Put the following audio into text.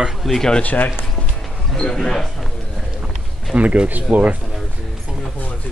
Liko to check. I'm gonna go explore.